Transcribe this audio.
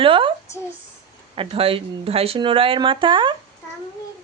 আর ঢয় শূন্য রয়ের মাথা।